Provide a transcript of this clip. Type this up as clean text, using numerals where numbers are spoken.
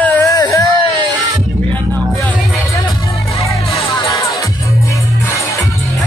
Hey, hey! Uwian na, uwian.